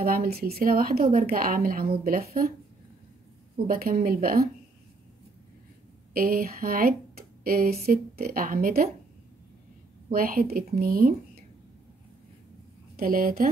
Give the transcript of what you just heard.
بعمل سلسلة واحدة وبرجع اعمل عمود بلفة وبكمل بقى. هعد 6 أعمدة، 1 2 3.